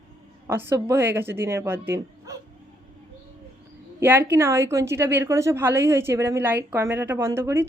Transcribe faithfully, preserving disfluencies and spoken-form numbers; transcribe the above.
অসভ্য হয়ে গেছে দিনের পর দিন। ইয়ার কি না, ওই কঞ্চিটা বের করেছো, ভালোই হয়েছে। এবার আমি লাইট ক্যামেরাটা বন্ধ করি।